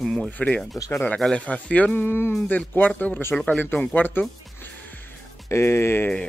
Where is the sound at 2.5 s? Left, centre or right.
Left.